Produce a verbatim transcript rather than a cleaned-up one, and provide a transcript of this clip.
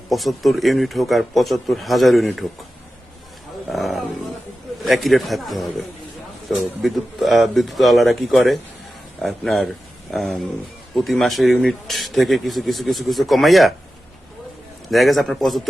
পঁচাত্তর ইউনিট হোক আর পঁচাত্তর হাজার ইউনিট হোক, আম, একই রেট থাকতে হবে। তো বিদ্যুৎ আহ, বিদ্যুৎওয়ালারা কি করে, আপনার আম, প্রতি মাসের ইউনিট থেকে কিছু কিছু কিছু কিছু কমাইয়া দেখা গেছে আপনার পঁচাত্তর।